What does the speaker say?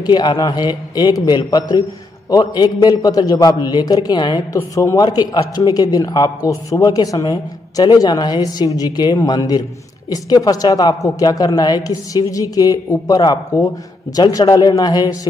के आना है एक बेलपत्र, और एक बेलपत्र जब आप लेकर के आए तो सोमवार की अष्टमी के दिन आपको सुबह के समय चले जाना है शिव जी के मंदिर। इसके पश्चात आपको क्या करना है कि शिव जी के ऊपर आपको जल चढ़ा लेना है। शिव